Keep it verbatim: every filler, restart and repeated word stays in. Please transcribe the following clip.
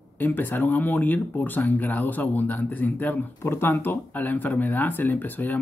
Empezaron a morir por sangrados abundantes internos. Por tanto, a la enfermedad se le empezó a llamar